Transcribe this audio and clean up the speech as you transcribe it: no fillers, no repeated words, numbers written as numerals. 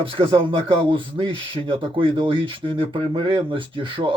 Я б сказав, накалу знищення, такої ідеологічної непримиренності, що